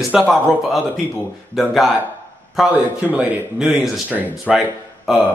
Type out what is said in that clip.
The stuff I wrote for other people done got probably accumulated millions of streams, right?